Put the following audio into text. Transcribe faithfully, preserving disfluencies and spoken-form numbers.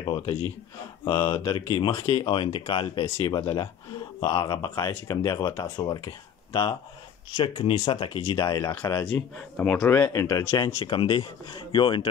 به ورته جي درکړي مخکې، او انتقال پیسې بدله هغه بقایا چې کوم دی هغه به تاسو ورکړئ. دا چک نیسته کې جی دا علاقه راځي. د موټروی انټرچینج چې کوم دی یو.